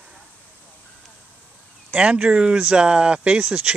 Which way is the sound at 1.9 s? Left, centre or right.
Right.